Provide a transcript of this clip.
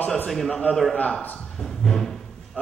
Processing and other apps.